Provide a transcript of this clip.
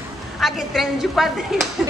Aqui, treino de quadril.